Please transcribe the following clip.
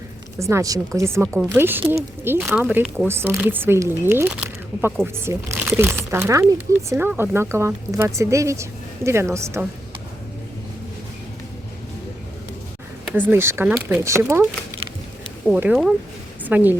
З начинкою зі смаком вишні і абрикосу від своєї лінії. В упаковці 300 грамів і ціна однакова 29,90. Знижка на печиво Орео з ванільним.